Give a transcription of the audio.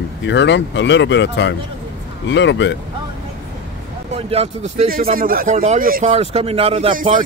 You heard him? A little bit of time. A little bit. Going down to the station, I'm going to record all your cars coming out of that parking.